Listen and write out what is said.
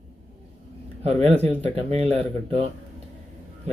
அவர் வேலை செய்கிற கம்பெனியில் இருக்கட்டும்.